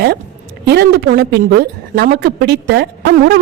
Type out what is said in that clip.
இறந்து போன பின்பு நமக்கு பிடித்த நம் உறவு.